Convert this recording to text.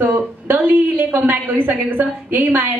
So डल्लीले comeback गरिसकेको छ, यही माया।